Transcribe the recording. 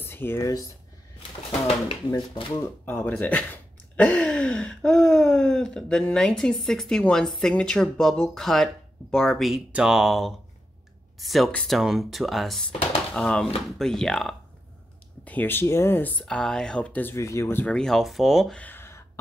Here's Miss Bubble, what is it? The 1961 signature bubble cut Barbie doll, Silkstone to us. But yeah, here she is. I hope this review was very helpful.